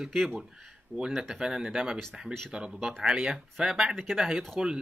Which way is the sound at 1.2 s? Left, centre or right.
Centre.